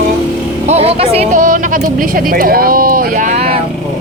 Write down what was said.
Oo, kasi ito, nakadoble siya dito. Oh, yan.